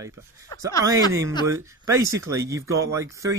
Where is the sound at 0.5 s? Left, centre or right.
Centre.